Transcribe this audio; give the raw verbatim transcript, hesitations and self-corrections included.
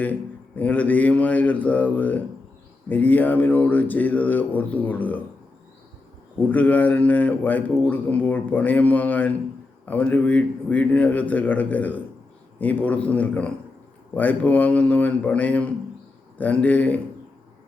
നിങ്ങളുടെ ദൈവമായ കർത്താവ് മിരിയാമിനോട് ചെയ്തത് ഓർത്തുകൊള്ളുക. കൂട്ടുകാരന് വായ്പ കൊടുക്കുമ്പോൾ പണയം വാങ്ങാൻ അവന്റെ വീ വീടിനകത്ത് കടക്കരുത്. നീ പുറത്തു നിൽക്കണം. വായ്പ വാങ്ങുന്നവൻ പണയം തന്റെ.